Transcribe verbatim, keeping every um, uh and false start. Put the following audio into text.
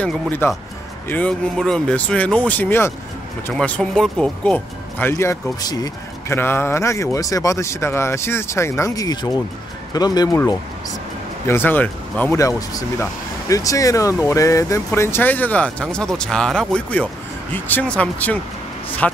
건물이다. 이런 건물을 매수해 놓으시면 뭐 정말 손볼 거 없고 관리할 거 없이 편안하게 월세 받으시다가 시세 차익 남기기 좋은 그런 매물로 영상을 마무리하고 싶습니다. 일 층에는 오래된 프랜차이즈가 장사도 잘하고 있고요. 이 층, 삼 층, 사